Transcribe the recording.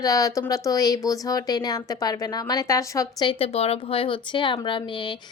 তোমরা তো এই বোঝাও টেনে আনতে পারবে না। মানে তার সবচাইতে বড় ভয় হচ্ছে আমরা মেয়ে।